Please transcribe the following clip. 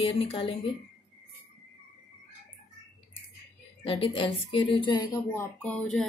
निकालेंगे, that is L square हो जाएगा, वो आपका हो जाएगा।